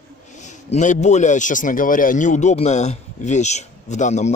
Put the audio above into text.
Наиболее, честно говоря, неудобная вещь в данном.